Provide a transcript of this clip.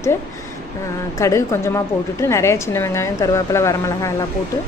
கடுகு கொஞ்சமாக போட்டுட்டு நிறைய சின்ன வெங்காயம், கருவேப்பிலை, வரமிளகாய் எல்லாம் போட்டு.